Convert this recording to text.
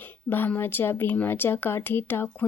भामाच्या भीमाच्या काठी टाकून.